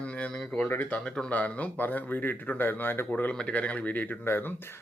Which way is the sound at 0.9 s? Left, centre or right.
Centre.